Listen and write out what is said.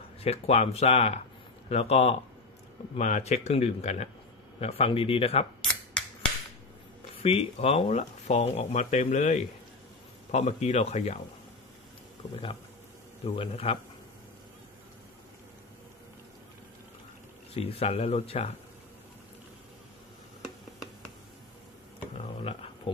เช็คความซ่า แล้วก็ มาเช็คเครื่องดื่มกันนะ ฟังดีๆนะครับ ฟีเอาละฟองออกมาเต็มเลย เพราะเมื่อกี้เราเขย่า ถูกไหมครับ ดูกันนะครับ สีสันและรสชาติ เอาละผม